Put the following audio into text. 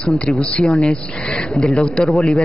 Contribuciones del doctor Bolívar.